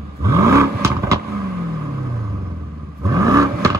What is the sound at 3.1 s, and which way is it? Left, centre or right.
Vehicle, centre.